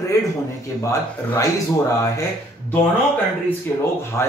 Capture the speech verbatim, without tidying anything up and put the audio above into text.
Trade होने के बाद राइज हो रहा है, दोनों कंट्रीज के लोग।